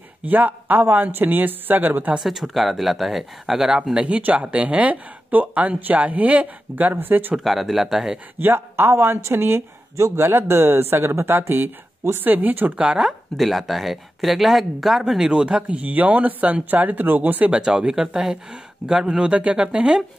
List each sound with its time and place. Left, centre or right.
0.2 s speech: right
2.1 s speech: centre
4.2 s speech: right
7.3 s speech: centre
8.4 s speech: right
12.7 s speech: centre
13.4 s speech: centre; by 17.5 s right
17.5 s speech: centre